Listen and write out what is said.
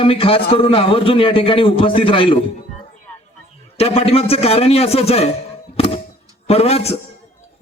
मी खास करून आवर्जून या ठिकाणी उपस्थित राहिलो. त्या पाठीमागचं कारणही असंच आहे. परवाच.